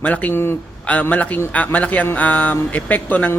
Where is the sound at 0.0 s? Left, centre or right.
Centre.